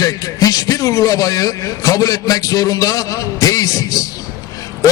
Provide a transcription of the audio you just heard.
Hiçbir uygulamayı kabul etmek zorunda değilsiniz.